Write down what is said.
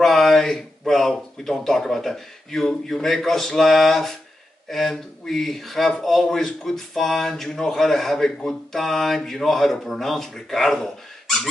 Cry. Well, we don't talk about that. You make us laugh, and we have always good fun. You know how to have a good time. You know how to pronounce Ricardo. And